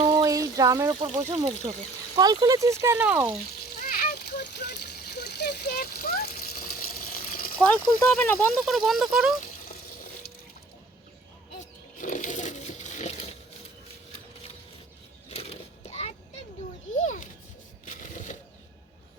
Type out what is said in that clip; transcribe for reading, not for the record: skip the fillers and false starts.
ও এই ড্রামের ওপর বসে মুখ ধোবে। কল খুলেছিস কেন? কল খুলতে হবে না, বন্ধ করো, বন্ধ করো।